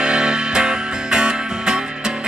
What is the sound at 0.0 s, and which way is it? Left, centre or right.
Music, centre.